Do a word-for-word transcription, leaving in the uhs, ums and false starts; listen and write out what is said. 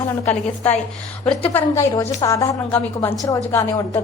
కలిగిస్తాయి. వృత్తిపరంగా ఈ రోజు సాధారణంగా మీకు మంచి రోజుగానే ఉంటుంది.